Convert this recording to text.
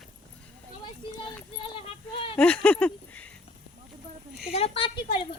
Party করব।